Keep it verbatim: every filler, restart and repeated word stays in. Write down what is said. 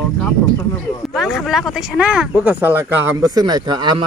Bang khabla ko tai sana. Buka sala kaham beseng naitha ama.